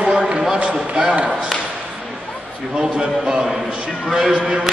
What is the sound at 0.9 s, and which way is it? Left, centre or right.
Speech, right.